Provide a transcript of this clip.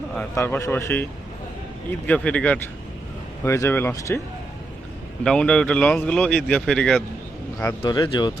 আর তার পাশাপাশি ঈদগাহ ফেরিঘাট হয়ে যাবে লঞ্চটি। ডাউন রুটের লঞ্চগুলো ঈদগাহ ফেরিঘাট ঘাট ধরে যেহেতু।